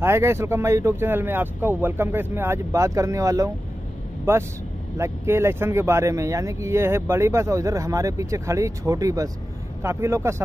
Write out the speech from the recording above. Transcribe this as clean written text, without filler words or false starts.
Hi guys, welcome my YouTube channel में आपका welcome. Guys मैं आज बात करने वाला हूँ बस के लाइसेंस के बारे में, यानी कि ये है बड़ी बस और इधर हमारे पीछे खड़ी छोटी बस। काफ़ी लोग का।